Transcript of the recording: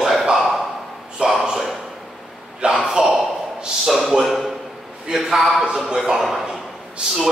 再放双氧水，然后升温，因为它本身不会放热反应，室温。